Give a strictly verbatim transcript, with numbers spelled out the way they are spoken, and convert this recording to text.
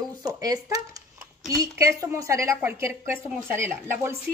Uso esta y queso mozzarella, cualquier queso mozzarella. La bolsita.